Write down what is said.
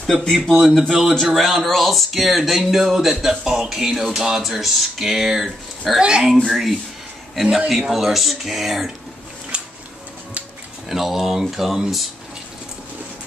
The people in the village around are all scared. They know that the volcano gods are scared, are angry, and the people are scared. And along comes.